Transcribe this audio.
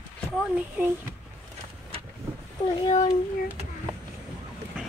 Oh, Nanny. Look on your back.